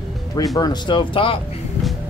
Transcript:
3 burner stove top.